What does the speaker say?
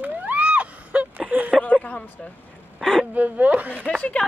I look like a hamster. She can't.